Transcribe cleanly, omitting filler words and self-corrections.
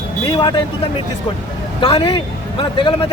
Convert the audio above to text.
మీ వాటా ఎంత ఉందో మీరు తీసుకోండి. కానీ మన తెగల మధ్య.